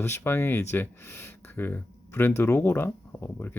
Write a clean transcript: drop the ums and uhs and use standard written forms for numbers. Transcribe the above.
6시 방향에 이제 그 브랜드 로고랑 뭐 이렇게.